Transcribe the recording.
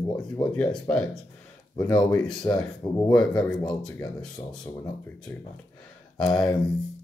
What do you expect? But no, it's but we work very well together, so we're not doing too bad.